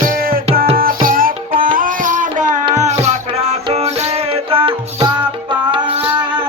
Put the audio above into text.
बाप्पा आला, वाकड्या सोंडेचा बाप्पा.